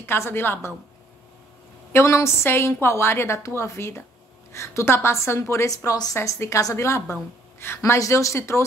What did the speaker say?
Casa de Labão. Eu não sei em qual área da tua vida tu tá passando por esse processo de casa de Labão, mas Deus te trouxe.